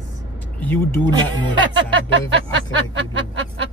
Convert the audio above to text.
You do not know that song. Don't even act like you do.